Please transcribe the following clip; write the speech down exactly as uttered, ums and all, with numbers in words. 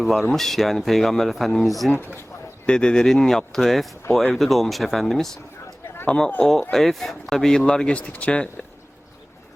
Varmış. Yani Peygamber Efendimizin dedelerinin yaptığı ev. O evde doğmuş Efendimiz. Ama o ev tabi yıllar geçtikçe.